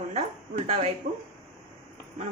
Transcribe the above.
ఉల్టా వైపు మనం.